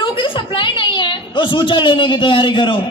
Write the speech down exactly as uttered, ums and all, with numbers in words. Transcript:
की तो सप्लाई नहीं है। तो सूचर लेने की तैयारी करो।